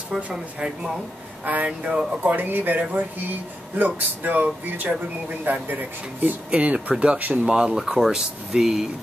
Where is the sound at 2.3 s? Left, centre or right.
Right.